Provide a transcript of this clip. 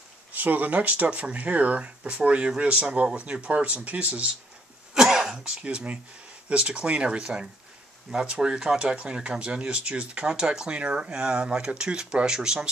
So the next step from here, before you reassemble it with new parts and pieces, excuse me, is to clean everything. And that's where your contact cleaner comes in. You just use the contact cleaner and like a toothbrush or some